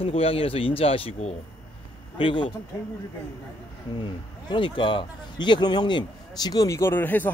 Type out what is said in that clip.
고향이라서 인자하시고 그리고 같은 동굴이 되는 거야. 그러니까 이게 그럼 형님 지금 이거를 해서.